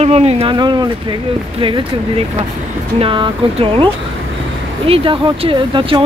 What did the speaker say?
Na normalni pregled, kako bi rekla, na kontrolu i da će.